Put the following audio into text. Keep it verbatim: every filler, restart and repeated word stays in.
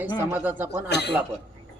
समाजाचा पण, आपला पण.